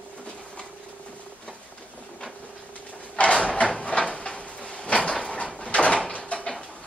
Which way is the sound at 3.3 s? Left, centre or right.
Left.